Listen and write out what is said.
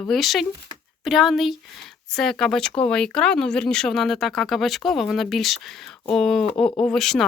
Вишень пряний. Це кабачкова ікра, ну, вірніше, вона не така кабачкова, вона більш овочна.